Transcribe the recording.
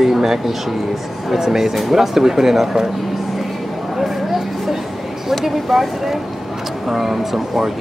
Mac and cheese. It's amazing. What else did we put in our cart? What did we buy today? Some organic.